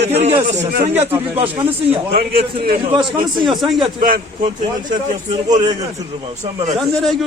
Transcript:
Geri gelsin. Sen getir, il başkanısın ya. Ben getireyim. İl başkanısın ya, sen getir. Ben konteyner kent yapıyorum, oraya götürürüm abi. Sen merak etme. Sen nereye